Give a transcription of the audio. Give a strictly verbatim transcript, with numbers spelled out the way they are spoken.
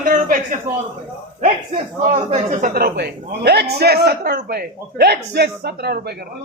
पंधरा रुपये, एकशे सोळा रुपये, एकशे सोळा रुपये, एकशे सतरा रुपये, एकशे सतरा रुपये, एकशे सतरा रुपये करा.